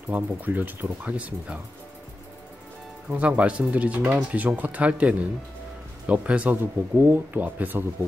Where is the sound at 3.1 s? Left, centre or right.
Centre.